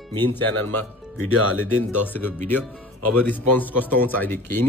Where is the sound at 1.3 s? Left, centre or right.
Right.